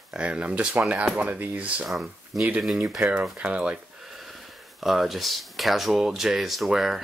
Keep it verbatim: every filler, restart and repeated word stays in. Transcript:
And I'm just wanting to add one of these. Um, needed a new pair of kind of like uh, just casual J's to wear.